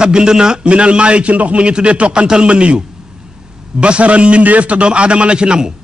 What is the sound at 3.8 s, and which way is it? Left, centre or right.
A man's voice, right.